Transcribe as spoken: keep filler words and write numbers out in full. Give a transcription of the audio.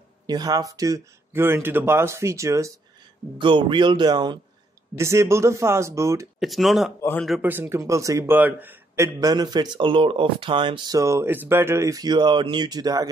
You have to go into the BIOS features, go real down, disable the fast boot. It's not a hundred percent compulsory, but it benefits a lot of time, so it's better if you are new to the.